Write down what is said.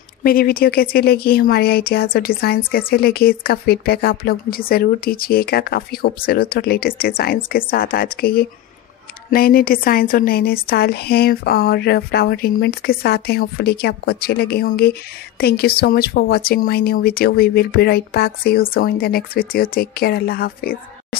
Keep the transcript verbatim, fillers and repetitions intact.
मेरी वीडियो कैसी लगी, हमारे आइडियाज़ और डिज़ाइंस कैसे लगे, इसका फीडबैक आप लोग मुझे ज़रूर दीजिएगा। काफ़ी खूबसूरत और लेटेस्ट डिज़ाइंस के साथ आज के ये नए नए डिज़ाइंस और नए नए स्टाइल हैं और फ्लावर अरेंजमेंट्स के साथ हैं। होपफुली कि आपको अच्छे लगे होंगे। Thank you so much for watching my new video. We will be right back. See you soon in the next video. Take care. अल्लाह हाफिज़।